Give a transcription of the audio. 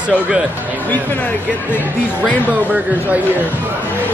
So good. We finna get these rainbow burgers right here.